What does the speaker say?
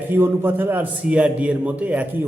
একই অনুপাত হবে, আর সি আর ডি এর মধ্যে একই।